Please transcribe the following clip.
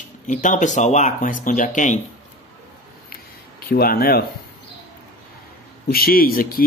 Então, pessoal, o A corresponde a quem? Que o A, né? Ó. O X aqui.